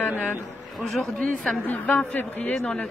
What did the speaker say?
Aujourd'hui, samedi 20 février, dans le